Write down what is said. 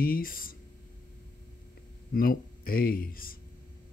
B's, no A's.